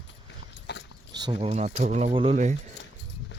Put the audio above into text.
समोरून अथर्वला बोलवलं आहे.